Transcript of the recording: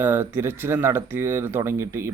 തിരച്ചിൽ നടത്തി തുടങ്ങിയിട്ട്.